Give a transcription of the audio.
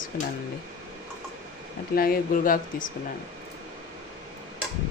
తీసుకున్నానండి. అట్లాగే గుల్గాకు తీసుకున్నాను.